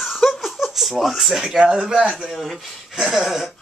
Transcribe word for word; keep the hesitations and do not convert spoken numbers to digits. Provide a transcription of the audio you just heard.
Just walks back out of the bathroom.